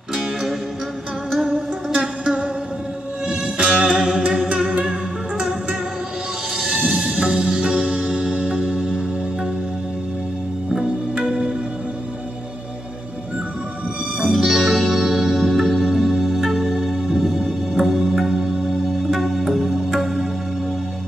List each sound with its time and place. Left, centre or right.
1.5 s music: centre
6.9 s music: centre
11.2 s music: centre
14.2 s music: centre